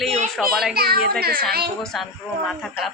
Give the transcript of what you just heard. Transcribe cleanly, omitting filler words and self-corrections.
ও সবার আগে ইয়ে থাকে, স্নান করবো স্নান করবো, মাথা খারাপ।